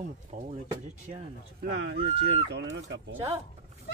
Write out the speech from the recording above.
Bảo lấy cho chiếc xe này. Là chia cho nó cả bảo.